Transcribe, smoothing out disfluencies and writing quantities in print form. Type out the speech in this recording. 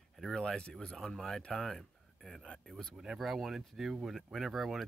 And I realized it was on my time, and it was whatever I wanted to do, whenever I wanted.